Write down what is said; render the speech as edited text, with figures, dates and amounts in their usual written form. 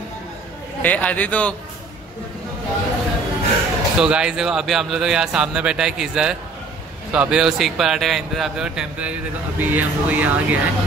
हे आदि तो गाइस देखो अभी हम लोग तो यहाँ सामने बैठा है खिजर। तो अभी देखो सीख पराठे का इंतजार, देखो टेम्परेचर देखो अभी ये हम लोग को ये आ गया है।